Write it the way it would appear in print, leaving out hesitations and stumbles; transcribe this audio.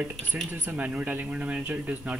But since it's a manual tiling window manager, it is not